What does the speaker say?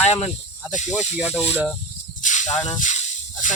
આયા મને આ તો કેવો શિયાટો ઉડે તાણ.